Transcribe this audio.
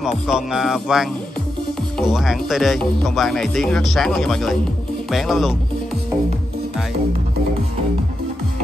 Một con vang của hãng TD. Con vang này tiếng rất sáng luôn nha mọi người, bén lắm luôn. Đây.